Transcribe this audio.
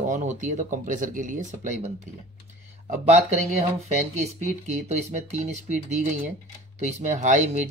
On होती है तो कंप्रेसर के लिए सप्लाई बनती है। अब बात करेंगे हम फ़ैन की स्पीड की, तो इसमें 3 स्पीड दी गई हैं। तो इसमें हाई,